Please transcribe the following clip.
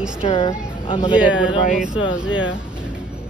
Easter Unlimited would write. Does, yeah.